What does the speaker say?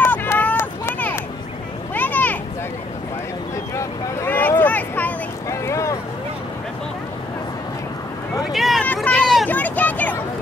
Girls, win it! Win it! It's yours, Kylie. Do it again! Do it again! Do it again! Get it!